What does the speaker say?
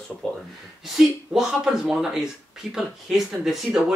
Support them. You see, what happens, Maulana, is people hasten, they see the word.